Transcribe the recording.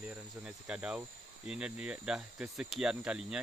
Aliran Sungai Sekadau. Ini dah kesekian kalinya